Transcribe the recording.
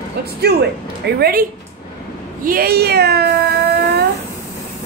Let's do it. Are you ready? Yeah.